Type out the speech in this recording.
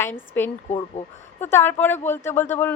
Time spend করব। তো তারপরে বলতে বলতে বলল।